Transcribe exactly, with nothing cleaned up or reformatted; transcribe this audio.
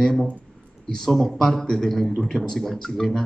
Tenemos y somos parte de la industria musical chilena.